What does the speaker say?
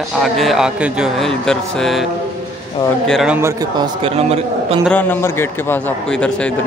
आगे आके जो है इधर से 11 नंबर के पास, 11 number 15 number gate के पास आपको इधर से इधर।